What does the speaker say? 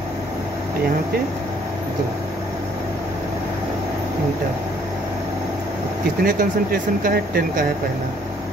यहाँ पे 2, इंटर। कितने कंसंट्रेशन का है? 10 का है पहला।